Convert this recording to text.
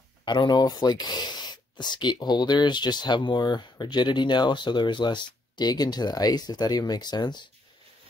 I don't know if like the skate holders just have more rigidity now, so there was less dig into the ice, if that even makes sense.